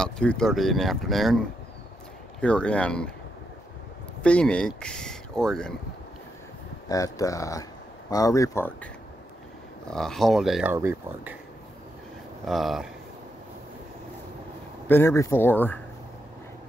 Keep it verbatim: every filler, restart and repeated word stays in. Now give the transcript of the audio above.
About two thirty in the afternoon here in Phoenix, Oregon, at uh, my R V park, uh, Holiday R V Park. Uh, been here before.